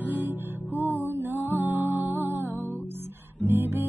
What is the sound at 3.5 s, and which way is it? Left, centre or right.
Music, right.